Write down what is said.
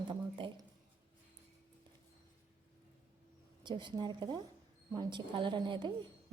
అవుతాయి. చూస్తున్నారు కదా, మంచి కలర్ అనేది.